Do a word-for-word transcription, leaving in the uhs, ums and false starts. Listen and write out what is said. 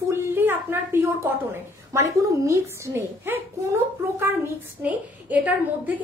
Fully আপনার pure কটনে, মানে কোনো মিক্সড নেই, হ্যাঁ, কোনো প্রকার মিক্সড নেই এটার মধ্যে।